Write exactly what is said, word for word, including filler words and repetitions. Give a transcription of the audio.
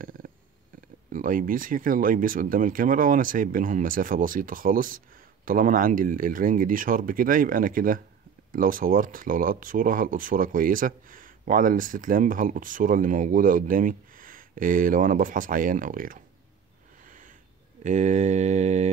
ال eyepiece. هي كده ال eyepiece قدام الكاميرا، وأنا سايب بينهم مسافة بسيطة خالص. طالما أنا عندي ال- ال ring دي sharp كده، يبقى أنا كده لو صورت، لو لقطت صورة هلقط صورة كويسة، وعلى ال slit lamp هلقط الصورة اللي موجودة قدامي إيه، لو أنا بفحص عيان أو غيره. إيه.